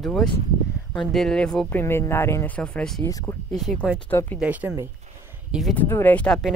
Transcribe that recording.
Duas, onde ele levou o primeiro na Arena São Francisco e ficou entre o top 10 também. E Vitor Duré está apenas.